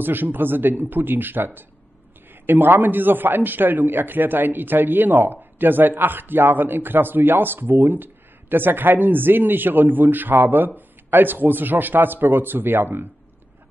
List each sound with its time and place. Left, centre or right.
0.0 s a man's voice: right